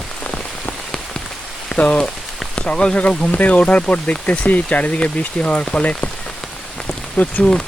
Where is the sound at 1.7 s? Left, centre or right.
Left.